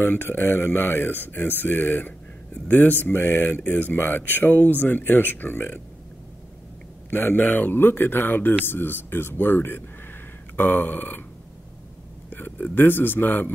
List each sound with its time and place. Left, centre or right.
0.1 s speech: left
7.1 s speech: left
12.3 s speech: left